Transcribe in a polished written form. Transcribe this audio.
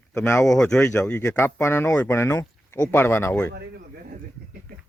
તમે આવો હો, જોઈ જાઓ. એ કે કાપવાના ન હોય પણ એનું ઉપાડવાના હોય.